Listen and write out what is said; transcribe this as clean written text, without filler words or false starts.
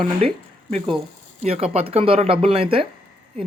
ఉండండి. మీకు ఈ యొక్క పథకం ద్వారా డబ్బులను అయితే.